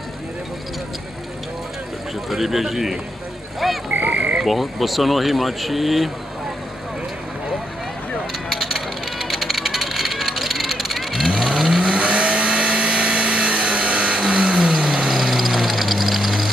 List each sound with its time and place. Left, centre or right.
2.2 s a man's voice: centre
3.9 s goose: right
4.5 s speech: centre
8.5 s vehicle: centre
11.4 s vehicle: centre
11.8 s vehicle: right
15.0 s a sound: centre